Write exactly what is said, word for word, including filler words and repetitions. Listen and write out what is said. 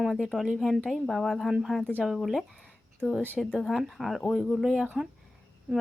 আমাদের ট্রলি ভ্যানটাই বাবা ধান ভাঙাতে যাবে বলে, তো সেদ্ধ ধান, আর ওইগুলোই এখন।